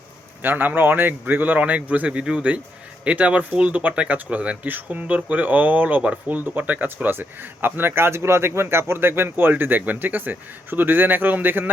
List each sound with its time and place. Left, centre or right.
0.4 s speech: right